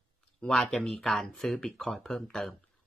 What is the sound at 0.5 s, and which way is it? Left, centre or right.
Speech, centre.